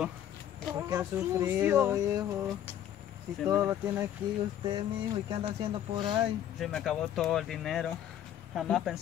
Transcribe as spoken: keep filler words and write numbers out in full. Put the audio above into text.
¿Por qué ha sufrido, hijo? Si todo lo tiene aquí usted, mijo, ¿y qué anda haciendo por ahí? Se me acabó todo el dinero. Jamás pensé.